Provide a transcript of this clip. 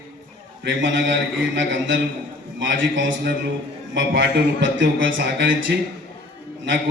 ప్రేమన్న గారికి, నాకు అందరూ మాజీ కౌన్సిలర్లు, మా పార్టీలు ప్రతి ఒక్కరు సహకరించి నాకు.